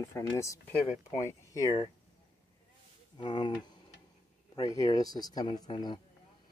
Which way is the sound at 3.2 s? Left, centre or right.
Centre.